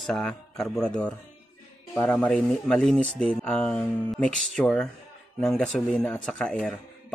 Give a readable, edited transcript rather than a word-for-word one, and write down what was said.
Sa karburador para malinis din ang mixture ng gasolina at saka air.